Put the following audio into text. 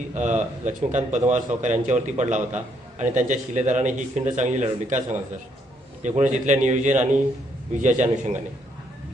लक्ष्मीकांत पदमवार सावकार यांच्यावरती पडला होता आणि त्यांच्या शिलेदाराने ही खिंड चांगली लढवली. काय सांगाल सर, एकूणच इथल्या नियोजन आणि विजयाच्या अनुषंगाने?